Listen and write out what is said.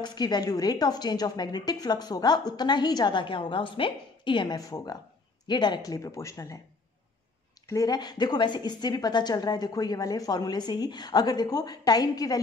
की value, rate of change of magnetic flux होगा, उतना ही ज्यादा क्या होगा उसमें ईएमएफ होगा। ये डायरेक्टली प्रोपोर्शनल है। क्लियर है? देखो वैसे इससे भी पता चल रहा है, देखो ये वाले फॉर्मूले से ही, अगर देखो टाइम की वैल्यू।